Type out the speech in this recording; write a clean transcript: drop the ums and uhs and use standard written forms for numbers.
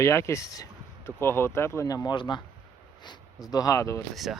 Якість такого утеплення можна здогадуватися.